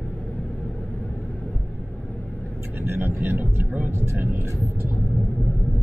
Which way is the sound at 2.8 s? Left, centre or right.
Right.